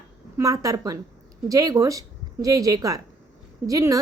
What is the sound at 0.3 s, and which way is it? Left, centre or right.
Speech, centre.